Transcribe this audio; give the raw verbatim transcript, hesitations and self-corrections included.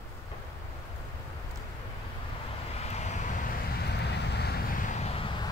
(no speech)